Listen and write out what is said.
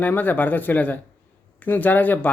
নামে যায়, ভারতে চলে যায়। কিন্তু যারা যে।